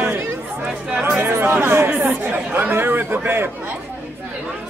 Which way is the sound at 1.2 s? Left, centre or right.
Right.